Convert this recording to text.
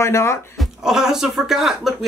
Why not? Oh, I also forgot. Look, we